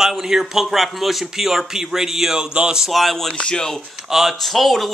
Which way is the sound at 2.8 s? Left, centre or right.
Centre.